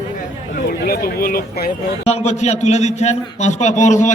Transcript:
প্রদান করছি আর তুলে দিচ্ছেন পাঁশকুড়া পৌরসভা।